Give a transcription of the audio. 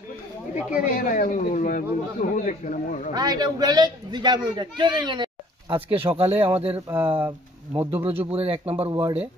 আজকে সকালে আমাদের মধ্যব্রজপুরের 1 নম্বর ওয়ার্ডে।